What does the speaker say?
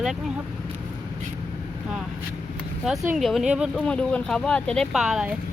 เล็กนี่ครับ แล้วซึ่งเดี๋ยววันนี้เราต้องมาดูกันครับว่าจะได้ปลาอะไร